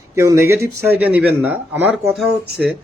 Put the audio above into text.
কেউ নেগেটিভ সাইডে নেবেন না। আমার কথা হচ্ছে,